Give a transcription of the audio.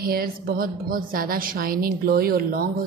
Hairs बहुत बहुत ज़्यादा शाइनिंग, ग्लोई और लॉन्ग।